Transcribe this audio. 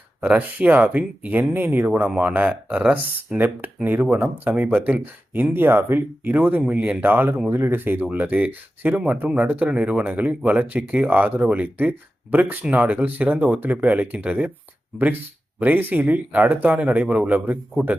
ரஷ்யாவின் எண்ணெய் நிறுவனமான ரஸ்நெப்ட் நிறுவனம் சமீபத்தில் இந்தியாவில் $20 மில்லியன் முதலீடு செய்துள்ளது. சிறு மற்றும் நடுத்தர நிறுவனங்களின் வளர்ச்சிக்கு ஆதரவளித்து பிரிக்ஸ் நாடுகள் சிறந்த ஒத்துழைப்பை அளிக்கின்றது. பிரேசிலில் அடுத்த ஆண்டு நடைபெறவுள்ள பிரிக்ஸ் கூட்டத்தில்.